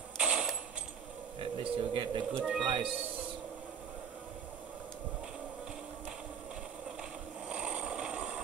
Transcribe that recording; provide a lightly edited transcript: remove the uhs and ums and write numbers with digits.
At least you get the good price.